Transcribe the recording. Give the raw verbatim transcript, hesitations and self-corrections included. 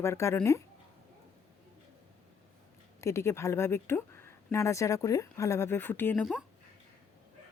দেওয়ার কারণে। এটিকে ভালোভাবে একটু নাড়াচাড়া করে ভালোভাবে ফুটিয়ে নেব।